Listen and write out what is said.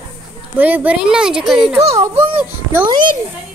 Boleh berenang je kalau nak. Itu abang lain.